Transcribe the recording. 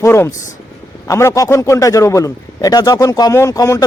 4 Ohm's. আমরা কখন কোনটা জড়বো বলুন? এটা যখন কমনটা।